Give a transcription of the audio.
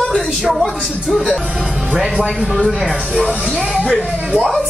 Not really sure why they should do that. Red, white, and blue hair. Yeah. Wait, what?